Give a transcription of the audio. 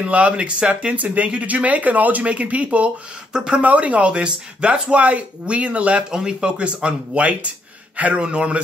Love and acceptance, and thank you to Jamaica and all Jamaican people for promoting all this. That's why we in the left only focus on white heteronormative.